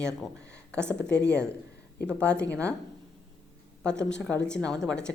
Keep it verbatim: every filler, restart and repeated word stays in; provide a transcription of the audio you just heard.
இருக்கும், கசப்பு தெரியாது. இப்போ பார்த்தீங்கன்னா பத்து நிமிஷம் கழித்து நான் வந்து வடைச்சட்டி.